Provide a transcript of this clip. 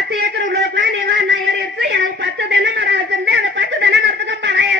10 acre உள்ளவருக்குலாம் நிவாரணம் ஏறிடுச்சு. எனக்கு 10 தென்னை மரம் வச்சிருந்தேன். அந்த 10 தென்னை மரத்துக்கும் பணம்.